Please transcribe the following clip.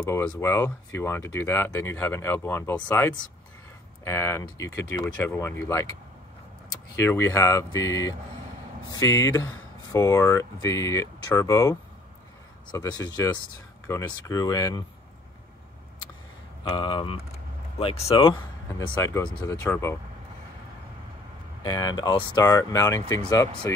Elbow as well. If you wanted to do that, then you'd have an elbow on both sides and you could do whichever one you like. Here we have the feed for the turbo. So this is just going to screw in like so, and this side goes into the turbo. And I'll start mounting things up so